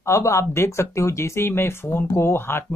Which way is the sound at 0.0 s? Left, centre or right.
Left.